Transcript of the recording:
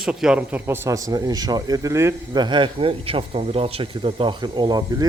Sot yarım torpaq sahəsinə inşa edilib və həyətinə iki avtomobil rahat şəkildə daxil ola bilir.